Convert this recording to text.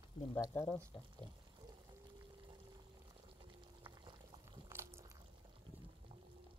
लिंबाचा रस टाकते.